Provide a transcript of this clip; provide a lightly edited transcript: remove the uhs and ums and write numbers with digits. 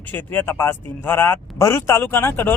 ક્ષેત્રીય તપાસ ટીમ દ્વારા ભરૂચ તાલુકાના કડોદ.